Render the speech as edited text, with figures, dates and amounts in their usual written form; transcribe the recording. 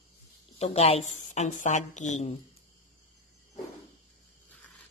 Ito guys, ang saging.